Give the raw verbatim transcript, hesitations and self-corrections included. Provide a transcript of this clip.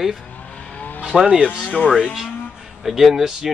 Plenty of storage. Again, this unit.